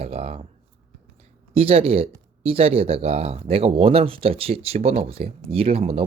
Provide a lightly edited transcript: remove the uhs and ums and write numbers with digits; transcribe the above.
이 자리에다가 내가 원하는 숫자를 집어넣어 보세요. 2를 한번 넣어.